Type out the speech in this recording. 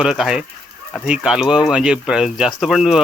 फरक आहे. आता ही कालवं म्हणजे जास्त पण.